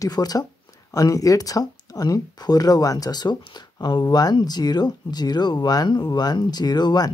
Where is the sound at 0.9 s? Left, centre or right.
Left.